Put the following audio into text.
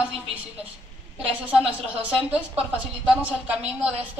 Difíciles. Gracias a nuestros docentes por facilitarnos el camino de este.